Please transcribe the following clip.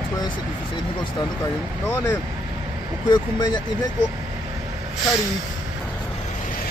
Twese dufise intego zitandukanye. None ukwiye kumenya intego kari iki?